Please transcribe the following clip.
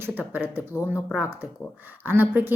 Та переддипломну практику. А наприкінці